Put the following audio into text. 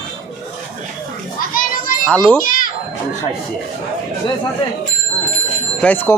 আলু 60 টাকা। প্রাইস কম।